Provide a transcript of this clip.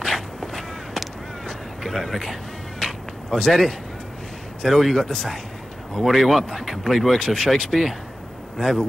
G'day, Rick. Oh, is that it? Is that all you got to say? Well, what do you want? The complete works of Shakespeare? No, but